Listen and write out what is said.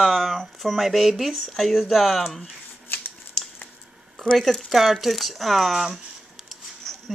For my babies, I use the Cricut cartridge.